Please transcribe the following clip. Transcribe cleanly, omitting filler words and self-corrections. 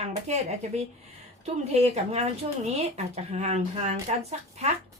างประเทศอาจจะไป ทุ่มเทกับงานช่วงนี้อาจจะห่างห่างกันสักพัก